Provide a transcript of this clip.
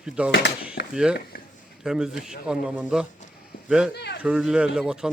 Bir davranış diye temizlik anlamında ve köylülerle vatan.